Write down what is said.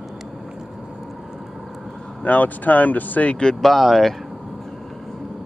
Now it's time to say goodbye.